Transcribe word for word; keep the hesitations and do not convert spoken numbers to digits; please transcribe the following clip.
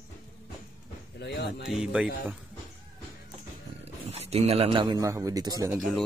Matibay pa. Tingnan lang namin mga kaboy, dito sila nagluluto.